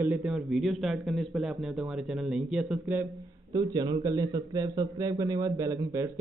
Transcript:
कर लेते हैं। और वीडियो स्टार्ट करने से पहले आपने अब तक हमारे चैनल नहीं किया सब्सक्राइब तो चैनल कर लें सब्सक्राइब। सब्सक्राइब करने के बाद bell icon press.